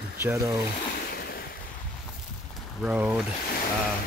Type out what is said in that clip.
Jeddo Road.